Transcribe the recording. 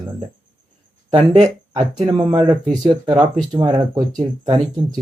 തന്റെ അച്ഛനമ്മമാരുടെ ഫിസിയോതെറാപ്പിസ്റ്റുമാരാണ് കൊച്ചിയിൽ തനിക്കും.